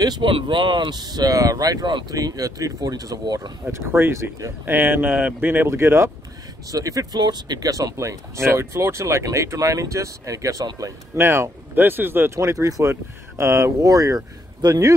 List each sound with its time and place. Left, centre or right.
0.2 s speech: right
2.1 s speech: right
3.7 s speech: right
6.7 s speech: right
7.2 s speech: right
11.1 s speech: right
12.4 s speech: right